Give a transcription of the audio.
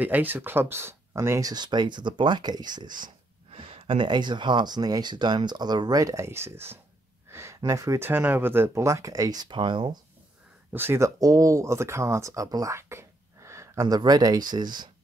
The ace of clubs and the ace of spades are the black aces, and the ace of hearts and the ace of diamonds are the red aces. And if we turn over the black ace pile, you'll see that all of the cards are black, and the red aces